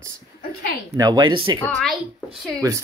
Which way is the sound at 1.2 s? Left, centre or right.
Right.